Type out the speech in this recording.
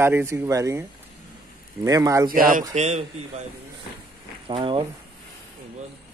4 inch की wiring है। मैं माल के आप 6 की वायरिंग कहाँ है और?